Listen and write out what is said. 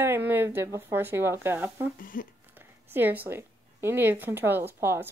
I moved it before she woke up. Seriously, you need to control those paws.